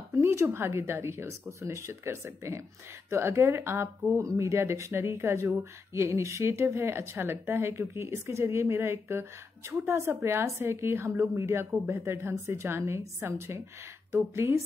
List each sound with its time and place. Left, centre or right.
0.1 s speech: right